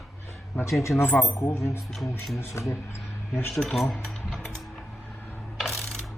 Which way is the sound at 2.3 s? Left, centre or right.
Left.